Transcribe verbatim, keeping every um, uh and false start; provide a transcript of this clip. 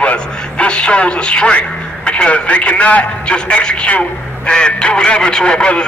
Us. This shows a strength because they cannot just execute and do whatever to our brothers.